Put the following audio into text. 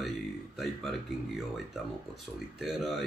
I taj parking i ovaj tamo kod Solitera.